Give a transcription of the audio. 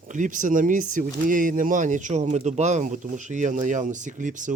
Кліпси на місці, однієї нема, нічого ми додамо, бо тому що є в наявності кліпси.